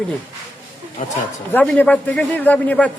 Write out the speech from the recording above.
আচ্ছা আচ্ছা। জামিনে বাড়তে গেছি, জামিনে বাড়তে।